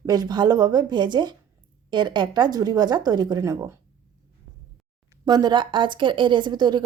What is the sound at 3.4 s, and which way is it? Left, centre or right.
Speech, right.